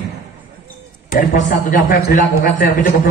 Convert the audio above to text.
Dari satunya Feb dilakukan servis cukup.